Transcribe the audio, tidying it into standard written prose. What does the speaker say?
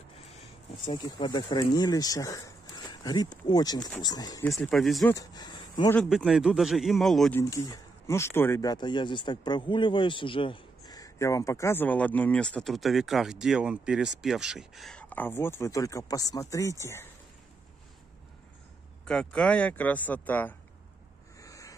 На всяких водохранилищах. Гриб очень вкусный. Если повезет, может быть, найду даже и молоденький. Ну что, ребята, я здесь так прогуливаюсь уже. Я вам показывал одно место трутовика, где он переспевший. А вот вы только посмотрите. Какая красота!